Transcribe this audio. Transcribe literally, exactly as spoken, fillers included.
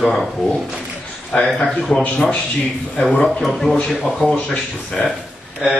Roku. Takich łączności w Europie odbyło się około sześciuset.